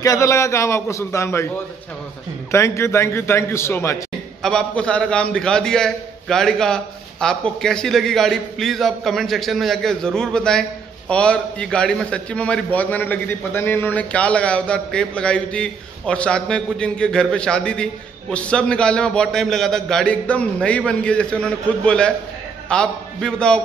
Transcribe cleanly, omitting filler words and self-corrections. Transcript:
कैसा लगा काम आपको सुल्तान भाई? बहुत अच्छा, बहुत अच्छा। Thank you, thank you, thank you so much. अब आपको सारा काम दिखा दिया है गाड़ी का, आपको कैसी लगी गाड़ी प्लीज़ आप कमेंट सेक्शन में जाके ज़रूर बताएं। और ये गाड़ी में सच्ची में हमारी बहुत मेहनत लगी थी, पता नहीं इन्होंने क्या लगाया होता, टेप लगाई हुई थी और साथ में कुछ इनके घर पे शादी थी, वो सब निकालने में बहुत टाइम लगा था। गाड़ी एकदम नई बन गई है जैसे उन्होंने खुद बोला है। आप भी बताओ।